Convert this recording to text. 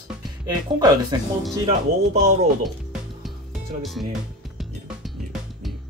今回はですね、こちら、オーバーロード。こちらですね。見える見える見える。